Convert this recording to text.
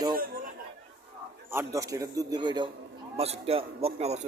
এটাও 8-10 লিটার দুধ দেবে। এটাও বাছুরটা বকনা বাছুর।